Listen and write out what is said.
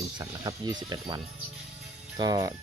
สันนะครับ 21 วัน ก็